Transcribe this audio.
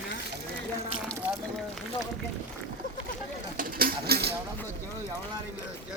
ఎవడన్నా వచ్చావు, ఎవరి మీద వచ్చావు?